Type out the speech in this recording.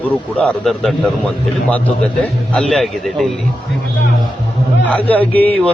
ಇಬ್ಬರು ಕೂಡ ಅರ್ಧ ಅರ್ಧ ಟರ್ಮ್ ಅಂತೇಳಿ ಮಾತುಕತೆ ಅಲ್ಲೇ ಆಗಿದೆ ಡೆಲ್ಲಿ. ಹಾಗಾಗಿ ಇವತ್ತು.